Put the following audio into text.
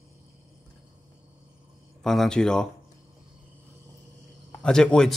放上去了哦。啊，这位置。